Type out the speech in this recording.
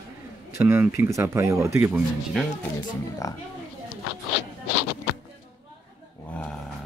천연 핑크 사파이어가 어떻게 보이는지를 보겠습니다. 와.